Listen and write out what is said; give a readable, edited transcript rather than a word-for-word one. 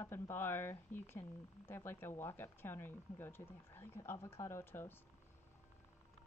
And bar. They have like a walk-up counter you can go to. They have really good avocado toast.